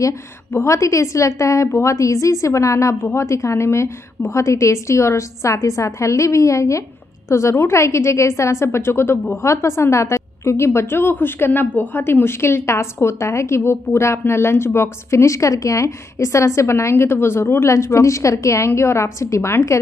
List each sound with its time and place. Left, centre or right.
0.5 s a woman's voice: left